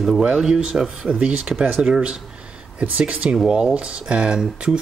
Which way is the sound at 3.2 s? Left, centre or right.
Right.